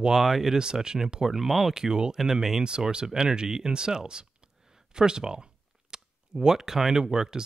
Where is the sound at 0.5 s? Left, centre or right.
Right.